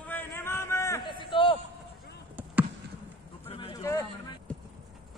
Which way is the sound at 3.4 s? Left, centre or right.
Left.